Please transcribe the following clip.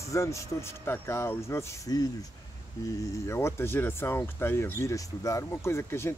Esses anos todos que está cá, os nossos filhos e a outra geração que está aí a vir a estudar, uma coisa que a gente